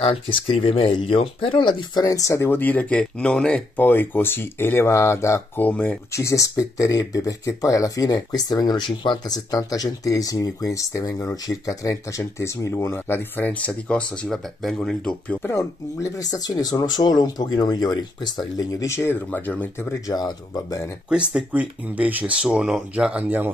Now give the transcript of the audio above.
Anche scrive meglio, però la differenza devo dire che non è poi così elevata come ci si aspetterebbe, perché poi alla fine queste vengono 50-70 centesimi, queste vengono circa 30 centesimi l'una, la differenza di costo sì, vabbè, vengono il doppio, però le prestazioni sono solo un pochino migliori. Questo è il legno di cedro, maggiormente pregiato, va bene. Queste qui invece sono, già andiamo.